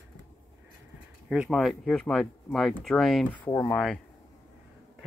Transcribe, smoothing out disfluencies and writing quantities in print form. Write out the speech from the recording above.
Here's my drain for my